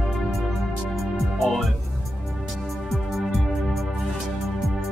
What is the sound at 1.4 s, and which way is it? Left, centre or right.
Music, centre.